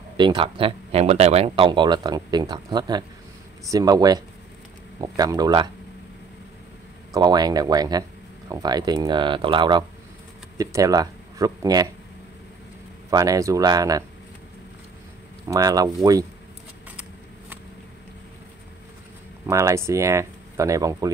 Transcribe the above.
Tiền thật ha, hàng bên Tây bán toàn bộ là tiền thật hết ha. Zimbabwe 100 đô la, có bảo an đàng hoàng ha, không phải tiền tào lao đâu. Tiếp theo là Rúp Nga, Venezuela nè, Malawi, Malaysia, tờ này bằng.